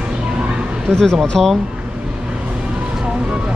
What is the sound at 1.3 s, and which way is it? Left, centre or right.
Speech, centre.